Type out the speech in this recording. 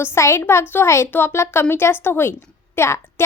Side भाग जो आहे तो आपला कमी जास्त होईल. त्या.